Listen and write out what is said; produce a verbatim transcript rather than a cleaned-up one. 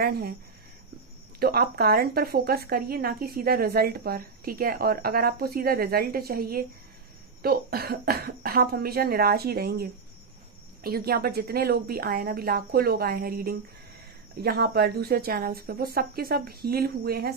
है। तो आप कारण पर फोकस करिए, ना कि सीधा रिजल्ट पर, ठीक है। और अगर आपको सीधा रिजल्ट चाहिए तो आप हमेशा निराश ही रहेंगे, क्योंकि यहाँ पर जितने लोग भी आए ना, अभी लाखों लोग आए हैं रीडिंग यहाँ पर दूसरे चैनल्स पे, वो सबके सब हील हुए हैं।